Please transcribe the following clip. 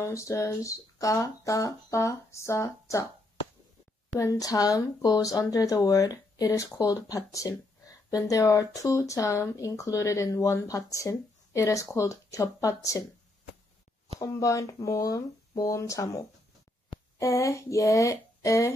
Pronounced as ka, ta, pa, sa, ja. When 자음 goes under the word, it is called 받침. When there are two 자음 included in one 받침, it is called 겹받침. Combined 모음, 모음 자모. 에, 예, 에.